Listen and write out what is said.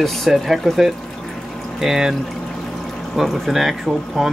Just said heck with it and went with an actual Palm